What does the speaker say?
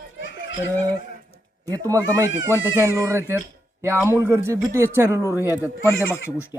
तर हे तुम्हाला तर माहिती आहे कोणत्या चॅनलवर येतात. हे अमोल गर्जे BTS चॅनलवर हे येतात पडद्यामागच्या गोष्टी.